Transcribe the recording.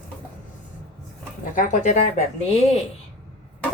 นะคะก็จะได้แบบนี้